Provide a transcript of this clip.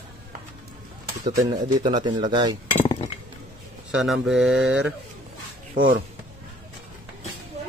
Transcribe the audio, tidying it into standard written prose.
Dito natin ilagay. Sa number 4.